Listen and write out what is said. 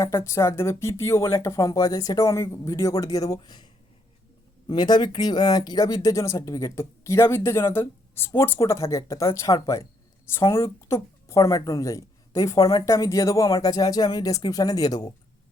একটা ছাড় দেবে। পিপিও বলে একটা ফর্ম পাওয়া যায়, সেটাও আমি ভিডিও করে দিয়ে দেবো। মেধাবী ক্রীড়াবিদদের জন্য সার্টিফিকেট, তো ক্রীড়াবিদদের জন্য তো স্পোর্টস কোটা থাকে একটা, তাদের ছাড় পায় সংযুক্ত ফরম্যাট অনুযায়ী। তো এই ফরম্যাটটা আমি দিয়ে দেবো, আমার কাছে আছে, আমি ডেসক্রিপশানে দিয়ে দেবো।